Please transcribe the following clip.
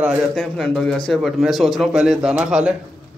आ जाते हैं फ्रेंड वगैरह से, बट मैं सोच रहा हूँ पहले दाना खा लें।